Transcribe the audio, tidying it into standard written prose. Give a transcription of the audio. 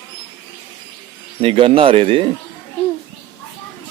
నీ గన్నారు ఇది?